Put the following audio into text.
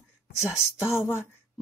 Застава.